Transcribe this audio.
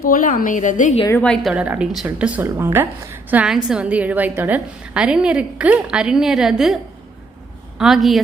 போல அமைகிறது எழுவாய் தொடர் அப்படின்னு சொல்லிட்டு சொல்லுவாங்க. ஸோ ஆன்சர் வந்து எழுவாய் தொடர். அறிஞருக்கு அறிஞரது ஆகிய